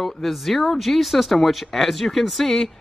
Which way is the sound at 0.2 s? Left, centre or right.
Centre.